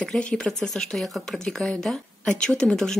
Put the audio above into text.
Фотографии процесса, что я как продвигаю, да. Отчеты мы должны.